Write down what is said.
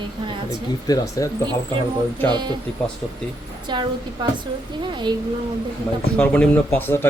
এখানে আছে। গিফটের আছে একটু হালকা হালকা, 4 রত্তি 5 রত্তি, 4 রত্তি 5 রত্তি, হ্যাঁ, এইগুলোর মধ্যে মানে সর্বনিম্ন 5000 টাকা।